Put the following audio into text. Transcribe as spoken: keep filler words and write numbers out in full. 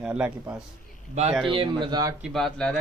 अल्लाह के पास। बाकी ये मजाक की बात।